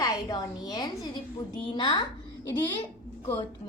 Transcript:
Fried onions, ఇది పుదీనా, ఇది కొత్తిమీర.